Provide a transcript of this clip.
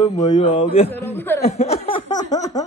Ё-моё, aldı.